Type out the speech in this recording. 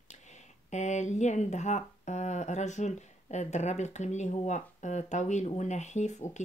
اللي عندها رجل ضراب القلم اللي هو طويل ونحيف.